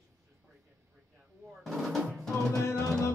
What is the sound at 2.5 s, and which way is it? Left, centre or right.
Music, left.